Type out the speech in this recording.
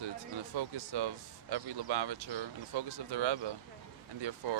And the focus of every Lubavitcher, and the focus of the Rebbe, and therefore.